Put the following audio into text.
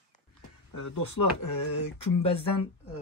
Dostlar, Kümbəzdən.